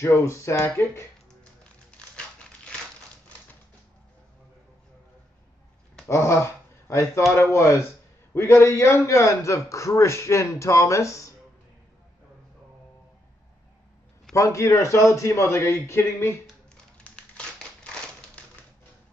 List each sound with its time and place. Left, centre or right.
0.0 s a man's voice: left
1.4 s music: centre
6.0 s a man's voice: left
14.3 s a man's voice: left
17.0 s a sound: centre